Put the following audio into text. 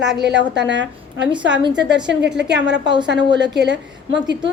लागलेला होता ना. आम्ही स्वामींचं दर्शन घेतलं की आम्हाला पावसानं ओलं केलं. मग तिथून.